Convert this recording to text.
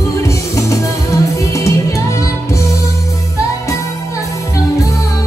Rela biarpun.